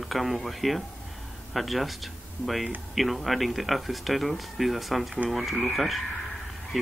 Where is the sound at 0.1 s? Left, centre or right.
Centre.